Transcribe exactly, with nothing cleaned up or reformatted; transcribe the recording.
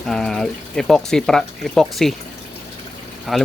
Uh, epoxy, pra- epoxy.